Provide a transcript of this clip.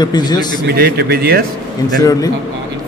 Trapezius. Medial trapezius. Inferiorly.